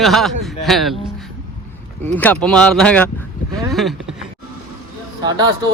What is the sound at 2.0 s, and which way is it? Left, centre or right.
Speech, centre.